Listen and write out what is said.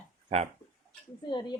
ครับ ซื้อดี